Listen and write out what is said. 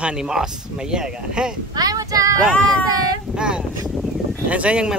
Ánimos, me llega. Bye, muchachos. Bye. Ah, enséñenme.